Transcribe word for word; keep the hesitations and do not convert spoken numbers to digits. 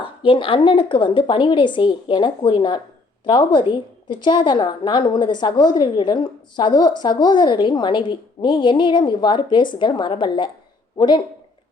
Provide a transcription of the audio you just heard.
என் அண்ணனுக்கு வந்து பணிவிடை செய் என கூறினான். திரௌபதி, துச்சாதனா, நான் உனது சகோதரர்களிடம் சதோ சகோதரர்களின் மனைவி. நீ என்னிடம் இவ்வாறு பேசுதல் மரபல்ல. உடன்.